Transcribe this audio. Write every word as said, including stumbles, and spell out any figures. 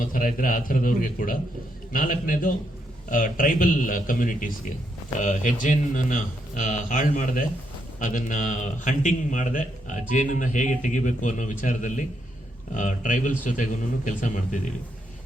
ಥರ ಇದ್ರೆ ಆ ಥರದವ್ರಿಗೆ ಕೂಡ. ನಾಲ್ಕನೇದು ಟ್ರೈಬಲ್ ಕಮ್ಯುನಿಟೀಸ್ಗೆ, ಹೆಜ್ಜೇನನ್ನ ಹಾಳು ಮಾಡದೆ, ಅದನ್ನ ಹಂಟಿಂಗ್ ಮಾಡದೆ, ಆ ಜೇನನ್ನ ಹೇಗೆ ತೆಗಿಬೇಕು ಅನ್ನೋ ವಿಚಾರದಲ್ಲಿ ಟ್ರೈಬಲ್ಸ್ ಜೊತೆಗೂ ಕೆಲಸ ಮಾಡ್ತಿದ್ದೀವಿ.